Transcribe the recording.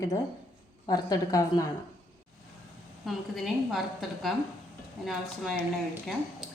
ഇത് വറുത്തെടുക്കാവുന്നതാണ്. നമുക്കിതിനെ വറുത്തെടുക്കാം. അതിനാവശ്യമായ എണ്ണ ഒഴിക്കാം.